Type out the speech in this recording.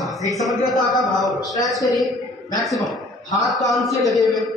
एक समग्रता का भाव, स्ट्रेच करिए मैक्सिमम, हाथ कान से लगे हुए।